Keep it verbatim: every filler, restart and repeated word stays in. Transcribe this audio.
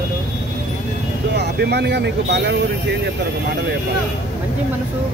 So అభిమానిగా మీకు బాలయ్య గురించి ఏం చెప్తారు, ఒక మాటలో చెప్పాలి? మంచి మనసు.